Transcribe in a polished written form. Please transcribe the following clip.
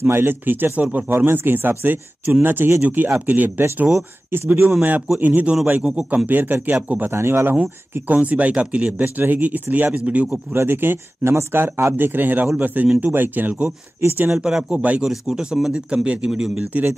Mileage, features और performance के हिसाब से चुनना चाहिए जो कि आपके लिए बेस्ट हो। इस वीडियो में मैं आपको इन्हीं दोनों बाइकों को कंपेयर करके आपको बताने वाला हूं कि कौन सी बाइक आपके लिए बेस्ट रहेगी, इसलिए आप इस वीडियो को पूरा देखें। नमस्कार, आप देख रहे हैं Rahul versus Mintu bike channel को। इस चैनल पर आपको बाइक और स्कूटर संबंधित कंपेयर की वीडियो मिलती रहती।